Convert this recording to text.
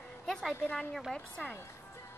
Yes, I've been on your website.